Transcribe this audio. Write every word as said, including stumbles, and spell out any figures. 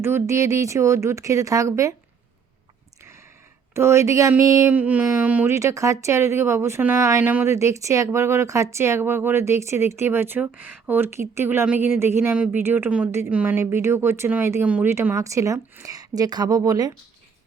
দুধ দিয়ে দিয়েছি, ও দুধ খেতে থাকবে। তো এইদিকে আমি মুড়িটা খাচ্ছি, আর ওইদিকে বাবুসোনা আয়নার মধ্যে দেখছে, একবার করে খাচ্ছে একবার করে দেখছে, দেখতেই পাচ্ছ ওর কীর্তিগুলো। আমি কিন্তু দেখিনি, আমি ভিডিওটার মধ্যে মানে ভিডিও করছিলাম, এইদিকে মুড়িটা মাখছিলাম যে খাবো বলে।